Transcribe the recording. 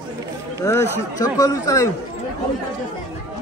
እሺ ቸኮሉ ፀሐዩ።